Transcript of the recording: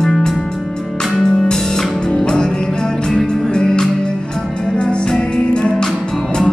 Why did I do it? How could I say that I